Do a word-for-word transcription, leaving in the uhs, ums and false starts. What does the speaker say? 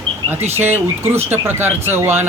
अतिशय उत्कृष्ट प्रकारचं वाण.